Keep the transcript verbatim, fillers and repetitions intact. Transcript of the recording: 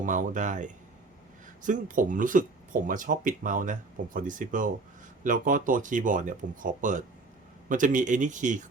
เมาส์ได้ ซึ่งผมรู้สึกผมมาชอบปิดเมาส์นะ ผมขอ disable แล้วก็ตัวคีย์บอร์ดเนี่ยผมขอเปิด มันจะมี any key.